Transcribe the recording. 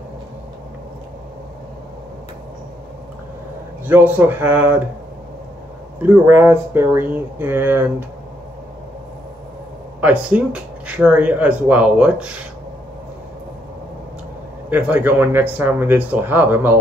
They also had blue raspberry and I think cherry as well, which if I go in next time and they still have them, I'll